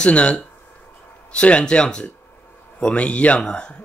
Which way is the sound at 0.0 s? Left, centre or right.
Left.